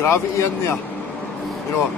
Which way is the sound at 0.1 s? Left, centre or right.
Left.